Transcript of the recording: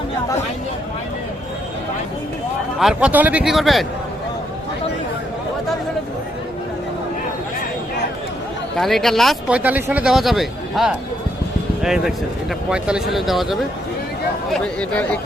আর কত হলে বিক্রি করবেন? তাহলে এটা লাস্ট 45 হলে দেওয়া যাবে। হ্যাঁ। এই দেখছেন, এটা 45 হলে দেওয়া যাবে। তবে এটা।